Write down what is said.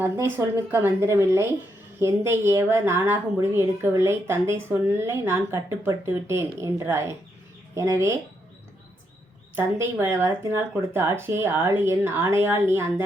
தந்தை சொல்மிக்க மந்திரமில்லை. எந்தை ஏவ நானாக முடிவு எடுக்கவில்லை. தந்தை சொல்லை நான் கட்டுப்பட்டு விட்டேன் என்றாய். எனவே தந்தை வரத்தினால் கொடுத்த ஆட்சியை ஆளு. என் ஆணையால் நீ அந்த.